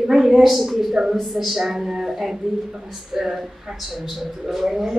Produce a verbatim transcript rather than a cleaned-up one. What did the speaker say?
Mennyi verset írtam összesen eddig, azt hát sajnos nem tudom megmondani.